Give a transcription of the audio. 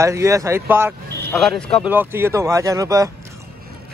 ये है शहीद पार्क, अगर इसका ब्लॉग चाहिए तो हमारे चैनल पर।